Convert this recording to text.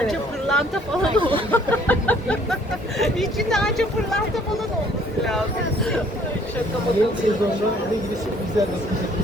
Anca pırlanta falan olur. İçinde anca pırlanta falan olması lazım. Şaka Yeni sezonda ne gibi sürprizler bekleyecek?